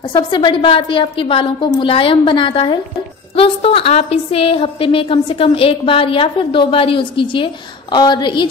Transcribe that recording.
सबसे बड़ी बात, ये आपके बालों को मुलायम बनाता है। दोस्तों, आप इसे हफ्ते में कम से कम एक बार या फिर दो बार यूज कीजिए। और ये